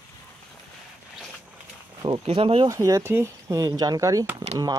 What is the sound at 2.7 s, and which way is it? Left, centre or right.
Speech, right.